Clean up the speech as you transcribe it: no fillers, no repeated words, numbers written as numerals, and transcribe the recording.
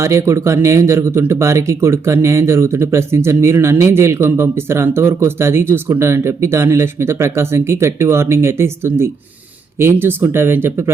భార్య కొడుకు అన్యాయం జరుగుతుంటే, భార్యకి కొడుకు అన్యాయం జరుగుతుంటే ప్రశ్నించాను. మీరు నన్నేం జైలుకు పంపిస్తారు, అంతవరకు వస్తే అది చూసుకుంటానని చెప్పి ధాన్యలక్ష్మితో ప్రకాశంకి గట్టి వార్నింగ్ అయితే ఇస్తుంది. ఏం చూసుకుంటావని చెప్పి.